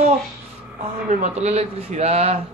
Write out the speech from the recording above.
Ah, me mató la electricidad.